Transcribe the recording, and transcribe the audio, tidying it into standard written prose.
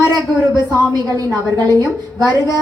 குமரகுருப சுவாமிகளின் அவர்களையும் வருக.